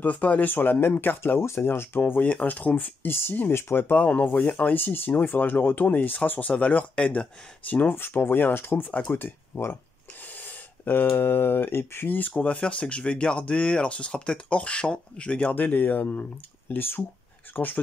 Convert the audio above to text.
Peuvent pas aller sur la même carte là-haut, c'est-à-dire je peux envoyer un Schtroumpf ici, mais je pourrais pas en envoyer un ici, sinon il faudra que je le retourne et il sera sur sa valeur aide. Sinon, je peux envoyer un Schtroumpf à côté, voilà. Et puis, ce qu'on va faire, c'est que je vais garder, alors ce sera peut-être hors champ, je vais garder les sous. Quand je faisais